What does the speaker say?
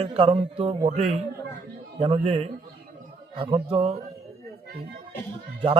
কারণ তো বটেই, কেন যে এখন তো যারা।